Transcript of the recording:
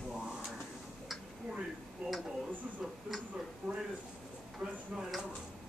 Tony Bobo, this is the greatest, best night ever.